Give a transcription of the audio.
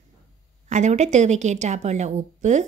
அதோட தேவைக்கேற்றா போல் உப்பு.